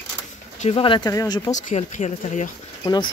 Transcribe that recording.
Je vais voir à l'intérieur, je pense qu'il y a le prix à l'intérieur. On a aussi.